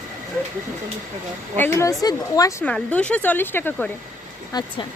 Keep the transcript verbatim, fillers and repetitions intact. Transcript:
এগুলো হচ্ছে ওয়াশ মাল, দুশো চল্লিশ টাকা করে। আচ্ছা।